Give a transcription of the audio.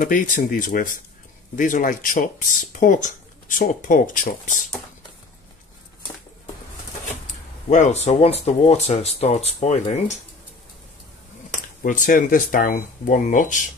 I'll be eating these with. These are like chops, pork, sort of pork chops. Well, so once the water starts boiling, we'll turn this down one notch.